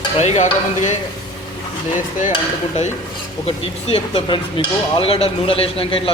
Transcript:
Fry కాకముందుకే ఇట్లా వేస్తే అంటుకుంటాయి. ఒక టిప్స్ చెప్తా ఫ్రెండ్స్ మీకు. ఆలుగడ్డ నూనెలో వేసినాక ఇట్లా.